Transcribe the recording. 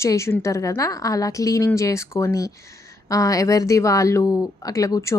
చేసి ఉంటారు కదా, అలా క్లీనింగ్ చేసుకొని ఎవరిది వాళ్ళు అట్లా కూర్చొని.